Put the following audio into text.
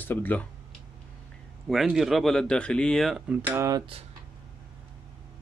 نستبدلوها. وعندي الربلة الداخلية متاعت.